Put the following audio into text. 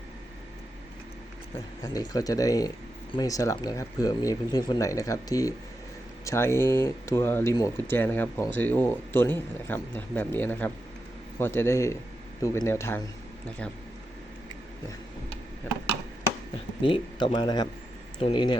อันนี้ก็จะได้ไม่สลับนะครับเผื่อมีเพื่อนๆคนไหนนะครับที่ ใช้ตัวรีโมทกุญแจนะครับของ Celerio ตัวนี้นะครับนะแบบนี้นะครับ ก็จะได้ดูเป็นแนวทางนะครับ นะ นี้ต่อมานะครับ ตรงนี้เนี่ย